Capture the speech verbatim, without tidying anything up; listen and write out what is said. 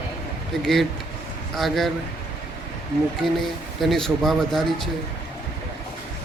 તે ગેટ આગળ મૂકીને તેની શોભા વધારી છે.